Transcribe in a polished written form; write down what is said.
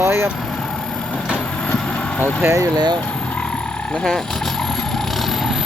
อยครับ ของแท้อยู่แล้ว นะฮะ